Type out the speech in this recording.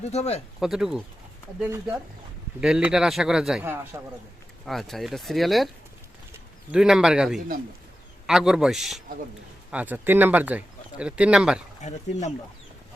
দুধ হবে। কতটুকু? 1.5 লিটার। 1.5 লিটার আশা করা যায়? হ্যাঁ, আশা করা যায়। আচ্ছা, এটা সিরিয়ালের 2 নাম্বার গাভী। 2 নাম্বার। আগর বয়স। আগর বয়স। আচ্ছা, 3 নাম্বার যাই। এটা 3 নাম্বার। হ্যাঁ, এটা 3 নাম্বার।